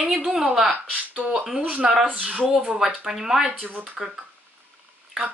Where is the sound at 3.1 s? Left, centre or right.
Centre.